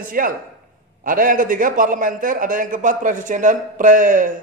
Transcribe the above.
Ada yang ketiga parlementer, ada yang keempat.